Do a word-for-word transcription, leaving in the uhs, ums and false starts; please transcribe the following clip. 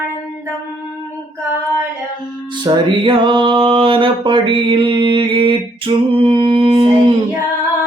ஆனந்தம் காலம். சரியான படியில் ஏற்றும். சரியா.